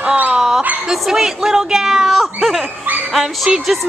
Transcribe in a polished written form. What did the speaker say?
Aw, sweet little gal. She just